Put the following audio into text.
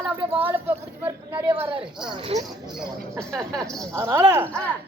அப்படியே வாழை பிடிச்ச மாதிரி பின்னாடியே வர்றாரு. அதனால.